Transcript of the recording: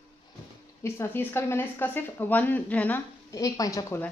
इस तरह से। इसका भी मैंने इसका सिर्फ 1 जो है ना एक पाइंचा खोला है।